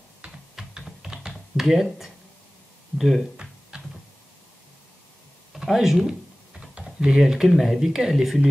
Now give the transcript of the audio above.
Get de ajout اللي هي الكلمة هذيك اللي في.